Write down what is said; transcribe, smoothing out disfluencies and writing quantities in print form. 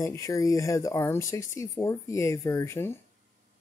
Make sure you have the ARM64VA version.